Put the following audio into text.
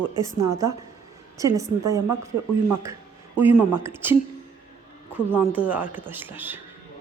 Esnada çenesini dayamak ve uyumamak için kullandığı arkadaşlar.